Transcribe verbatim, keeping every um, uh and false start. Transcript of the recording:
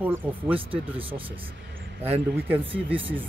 Of wasted resources, and we can see this is.